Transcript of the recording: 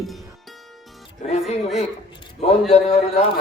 Raising weak 2 जानेवारीला.